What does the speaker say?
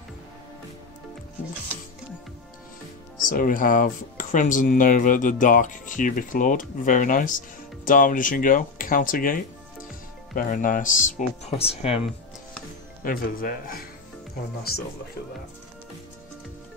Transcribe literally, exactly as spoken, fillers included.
So we have Crimson Nova, the Dark Cubic Lord. Very nice. Dark Magician Girl, Countergate. Very nice. We'll put him over there. Have a nice little look at that.